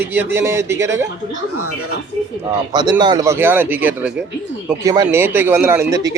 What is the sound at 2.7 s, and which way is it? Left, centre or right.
Speech, centre.